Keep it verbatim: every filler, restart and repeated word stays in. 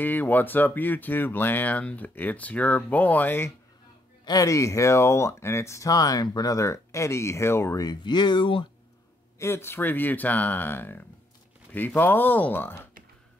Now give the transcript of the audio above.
What's up, YouTube land? It's your boy, Eddie Hill, and it's time for another Eddie Hill review. It's review time, people.